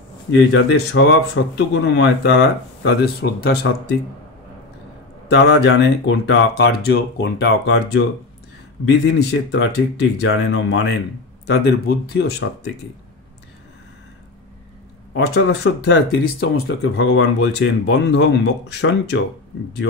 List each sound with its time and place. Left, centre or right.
0.5 s speech: left
5.5 s speech: left
15.1 s speech: left